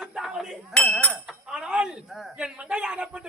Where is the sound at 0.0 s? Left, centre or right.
Centre.